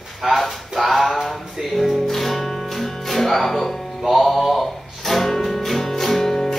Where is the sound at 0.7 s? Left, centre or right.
Centre.